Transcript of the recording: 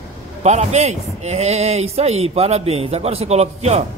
Parabéns! É isso aí, parabéns. Agora você coloca aqui, ó.